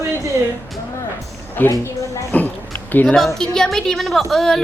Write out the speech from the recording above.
กิน กินแล้ว บอกกินเยอะไม่ดีมันบอกเออ